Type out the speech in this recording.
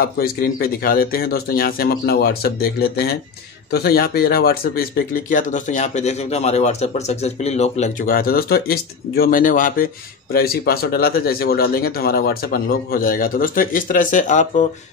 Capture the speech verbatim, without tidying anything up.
आपको स्क्रीन पे दिखा देते हैं। दोस्तों यहाँ से हम अपना व्हाट्सएप देख लेते हैं। दोस्तों यहाँ पे ये रहा व्हाट्सएप, इस पर क्लिक किया तो दोस्तों यहाँ पे देख सकते हो हमारे व्हाट्सएप पर सक्सेसफुली लॉक लग चुका है। तो दोस्तों इस जो मैंने वहाँ पे प्राइवेसी पासवर्ड डाला था जैसे वो डालेंगे तो हमारा व्हाट्सएप अनलॉक हो जाएगा। तो दोस्तों इस तरह से आप।